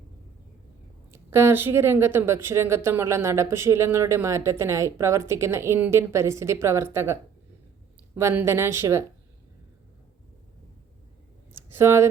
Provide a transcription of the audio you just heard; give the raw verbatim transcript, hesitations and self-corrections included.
കാർഷിക രംഗത്തും ഭക്ഷ്യരംഗത്തുമുള്ള നടപ്പുശീലങ്ങളുടെ മാറ്റത്തിനായി പ്രവർത്തിക്കുന്ന ഇന്ത്യൻ പരിസ്ഥിതി പ്രവർത്തക? വന്ദന ശിവ. സ്വാതന്ത്ര്യ.